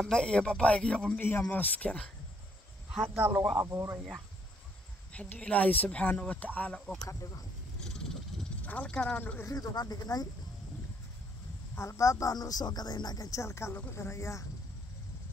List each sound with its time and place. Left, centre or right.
0.0 s speech: centre
3.2 s speech: right
5.1 s speech: centre
8.6 s speech: centre
9.5 s speech: left
11.7 s speech: left